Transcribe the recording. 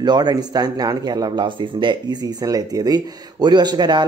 Loan അടിസ്ഥാനത്തിലാണ് കേരള ബ്ലാസ്റ്റേഴ്സിന്റെ ഈ സീസണിൽ എത്തിയത്. ഒരു വർഷ കരാറിൽ.